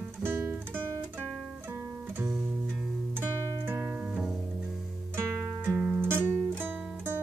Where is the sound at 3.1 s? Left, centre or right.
Right.